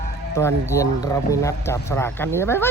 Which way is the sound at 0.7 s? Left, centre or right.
Centre.